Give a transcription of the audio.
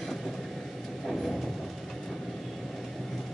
(no speech)